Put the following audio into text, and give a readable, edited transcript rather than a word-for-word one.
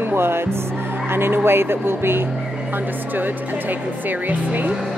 Words and in a way that will be understood and taken seriously.